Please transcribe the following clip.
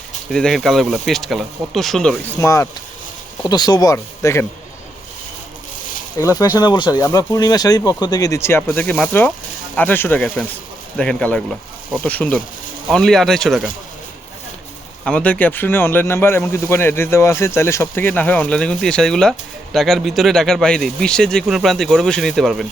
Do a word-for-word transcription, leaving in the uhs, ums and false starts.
এই দেখেন কালারগুলো, পেস্ট কালার, কত সুন্দর, স্মার্ট, কত সোবার। দেখেন এগুলো ফ্যাশনেবল শাড়ি, আমরা পূর্ণিমা শাড়ির পক্ষ থেকে দিচ্ছি আপনাদেরকে মাত্র আঠাশশো টাকায় ফ্রেন্ডস। দেখেন কালারগুলো কত সুন্দর, অনলি আঠাইশশো টাকা। আমাদের ক্যাপশনে অনলাইন নাম্বার এমনকি দোকানে অ্যাড্রেস দেওয়া আছে, চাইলে সব থেকে না হয় অনলাইনে কিন্তু এই শাড়িগুলো ঢাকার ভিতরে, ঢাকার বাইরে, বিশ্বের যে কোনো প্রান্তে ঘরে বসে নিতে পারবেন।